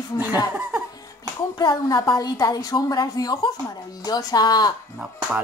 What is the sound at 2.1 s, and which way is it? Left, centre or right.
A woman's voice, left.